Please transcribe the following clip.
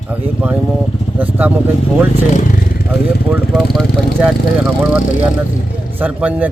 હવે એ પાણીમાં રસ્તામાં કંઈ ફોલ્ટ છે. હવે એ ફોલ્ટમાં પણ પંચાયત કંઈ સાંભળવા તૈયાર નથી. સરપંચને.